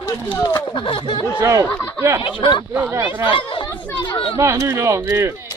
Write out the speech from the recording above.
Goed zo. Ja, er ook achteraan. Dat mag nu nog een keer.